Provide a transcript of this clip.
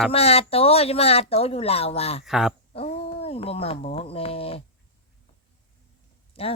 มาหาโตจะมาหาโตอยู่ลาวว่ะ ครับ โอ้ยบ่มาบอกแน่